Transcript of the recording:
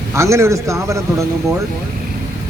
അങ്ങനെ ഒരു സ്ഥാപനം തുടങ്ങുമ്പോൾ.